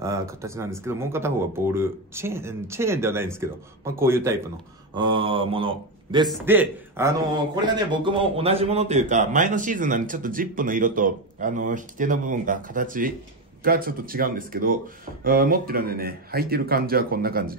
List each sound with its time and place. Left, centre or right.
0.0 s speech: centre
6.2 s a man's voice: centre; by 17.6 s right